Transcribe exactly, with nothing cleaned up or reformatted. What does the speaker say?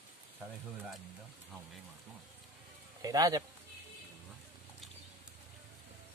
Sao đây hư lại gì đó. Hỏng lên mà đúng rồi. Thế đã chứ.